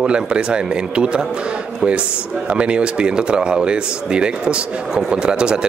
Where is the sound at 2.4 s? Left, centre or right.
Right.